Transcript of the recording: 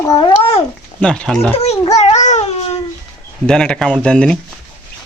গরম। না, ঠান্ডা। তুই গরম। দেন একটা কামড় দেন দিনি।